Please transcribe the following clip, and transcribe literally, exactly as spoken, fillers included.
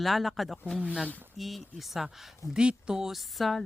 Lalakad akong nag-iisa dito sa